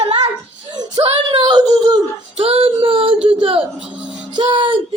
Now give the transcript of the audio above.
Lan? Sen mi öldürdün? Sen mi öldürdün? Sen.